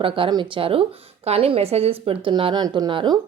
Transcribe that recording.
ప్రకారం ఇచ్చారు, కానీ మెసేజెస్ పెడుతున్నారు అంటున్నారు.